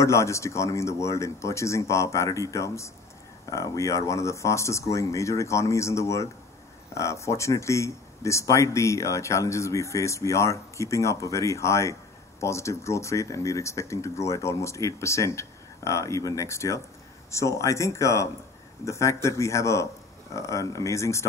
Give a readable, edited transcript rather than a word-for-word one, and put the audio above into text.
Largest economy in the world in purchasing power parity terms. We are one of the fastest growing major economies in the world. Fortunately, despite the challenges we faced, we are keeping up a very high positive growth rate, and we're expecting to grow at almost 8% even next year. So I think the fact that we have an amazing start.